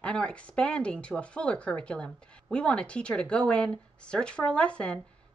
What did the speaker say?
and are expanding to a fuller curriculum. We want a teacher to go in, search for a lesson,